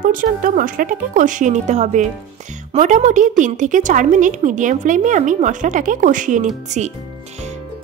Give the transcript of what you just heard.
পর্যন্ত মশলাটাকে কষিয়ে নিতে হবে। মোটামুটি 3 থেকে 4 মিনিট মিডিয়াম ফ্লেমে আমি মশলাটাকে কষিয়ে নিচ্ছি।